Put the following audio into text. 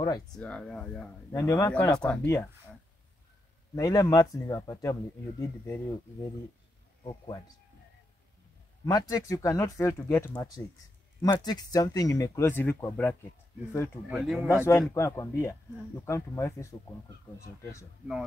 Alright. Yeah. I Na ndio maana kwa understand. Nakwambia na ile maths niliwapatia, you did very very awkward. Matrix, you cannot fail to get matrix. Matrix, something imeclose hivi kwa bracket, you fail to get. Mwalimu And that's why nilikuwa nakwambia you come to my office for consultation. No.